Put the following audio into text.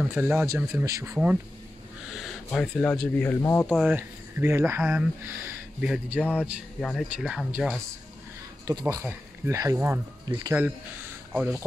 ثلاجة مثل ما تشوفون، وهاي الثلاجة بيها الموطة، بيها لحم، بيها دجاج، يعني هيك لحم جاهز تطبخه للحيوان، للكلب أو للقط.